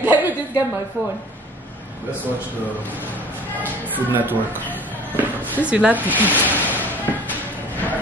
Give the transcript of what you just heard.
Let me just get my phone. Let's watch the Food Network. Since you like to eat.